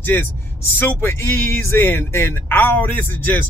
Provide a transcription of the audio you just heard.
Just super easy and all this is just